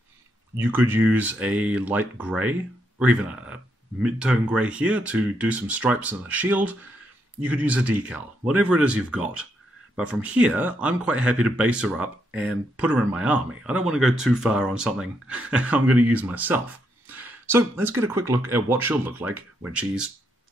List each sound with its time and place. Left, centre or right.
0.6 s speech: centre